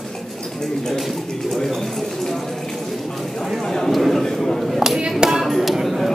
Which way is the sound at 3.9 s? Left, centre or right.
Centre.